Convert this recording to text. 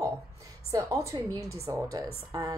So autoimmune disorders.